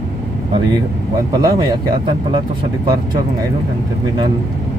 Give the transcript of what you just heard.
Kuan pala, may akyatan pala to sa departure mga idol ng terminal.